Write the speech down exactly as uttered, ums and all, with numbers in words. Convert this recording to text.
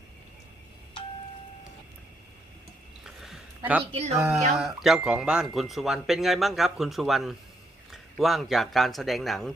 วันนี้กินลูกเดียว เจ้าของบ้านคุณสุวรรณเป็นไงบ้างครับ คุณสุวรรณว่างจากการแสดงหนัง